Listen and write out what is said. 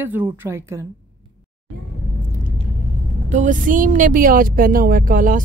ज़रूर ट्राई करें। तो वसीम ने भी आज पहना हुआ है काला।